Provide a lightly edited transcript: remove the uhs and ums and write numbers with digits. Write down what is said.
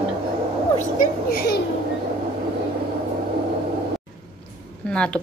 Όχι, δεν βγαίνουν. Να το.